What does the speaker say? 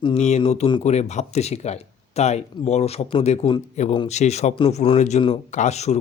নিয়ে নতুন করে ভাবতে শেখায়। তাই বড় স্বপ্ন দেখুন এবং সেই স্বপ্ন পূরণের জন্য কাজ শুরু।